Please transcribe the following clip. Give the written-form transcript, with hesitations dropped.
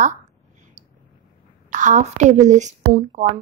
Half tablespoon corn.